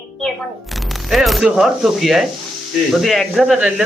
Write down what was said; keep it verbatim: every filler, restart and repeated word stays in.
এ তুই হর তো কি আয়? ওদি এক গাদা ডাইলে।